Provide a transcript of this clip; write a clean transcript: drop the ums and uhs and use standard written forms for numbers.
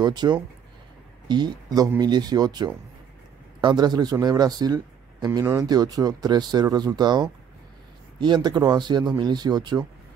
Y 2018. Ante las selecciones de Brasil en 1998, 3-0 resultado. Y ante Croacia en 2018.